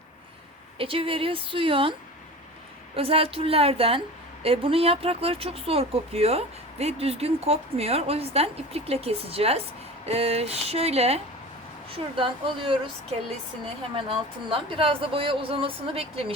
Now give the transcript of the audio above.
Echeveria suyon özel türlerden. Bunun yaprakları çok zor kopuyor ve düzgün kopmuyor. O yüzden iplikle keseceğiz. Şöyle şuradan alıyoruz kellesini hemen altından. Biraz da boya uzamasını beklemiş.